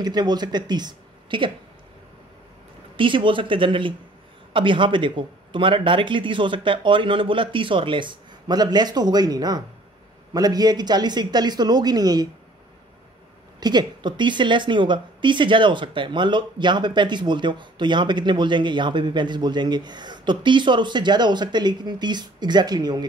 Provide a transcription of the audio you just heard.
कितने बोल सकते हैं, 30, ठीक है, 30 ही बोल सकते हैं जनरली। अब यहाँ पे देखो तुम्हारा डायरेक्टली 30 हो सकता है, और इन्होंने बोला 30 और लेस, मतलब लेस तो होगा ही नहीं ना, मतलब ये है कि 40 से 41 तो लोग ही नहीं है ये, ठीक है, तो 30 से लेस नहीं होगा, 30 से ज़्यादा हो सकता है। मान लो यहाँ पे 35 बोलते हो तो यहाँ पे कितने बोल जाएंगे, यहाँ पे भी 35 बोल जाएंगे, तो 30 और उससे ज़्यादा हो सकते हैं, लेकिन 30 एग्जैक्टली नहीं होंगे।